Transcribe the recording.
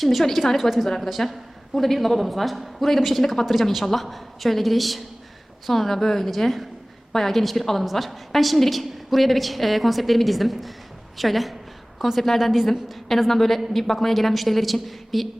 Şimdi şöyle iki tane tuvaletimiz var arkadaşlar. Burada bir lavabomuz var. Burayı da bu şekilde kapattıracağım inşallah. Şöyle giriş. Sonra böylece bayağı geniş bir alanımız var. Ben şimdilik buraya bebek konseptlerimi dizdim. Şöyle konseptlerden dizdim. En azından böyle bir bakmaya gelen müşteriler için bir